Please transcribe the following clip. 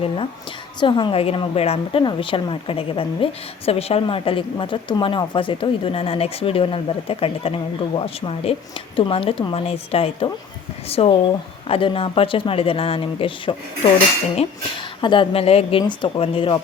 So ಹಾಗಾಗಿ ನಮಗೆ ಬೇಡ ಅಂದ್ಬಿಟ್ಟು ನಾವು ವಿಶಾಲ್ ಮಾರ್ಟ್ ಕಡೆಗೆ ಬಂದ್ವಿ. ಸೊ ವಿಶಾಲ್ ಮಾರ್ಟಲ್ಲಿ ಮಾತ್ರ ತುಂಬಾ ಆಫರ್ಸ್ ಇತ್ತು. ಇದು ನನ್ನ ನೆಕ್ಸ್ಟ್ ವೀಡಿಯೋನಲ್ಲಿ ಬರುತ್ತೆ, ಖಂಡಿತ ನೀವೆಲ್ಲರೂ ವಾಚ್ ಮಾಡಿ. ತುಂಬ ಅಂದರೆ ತುಂಬಾ ಇಷ್ಟ ಆಯಿತು. ಸೊ ಅದನ್ನು ಪರ್ಚೇಸ್ ಮಾಡಿದ್ದೆಲ್ಲ ನಾನು ನಿಮಗೆ ತೋರಿಸ್ತೀನಿ. ಅದಾದಮೇಲೆ ಗೆಣಸು ತೊಗೊಬಂದಿದ್ರು.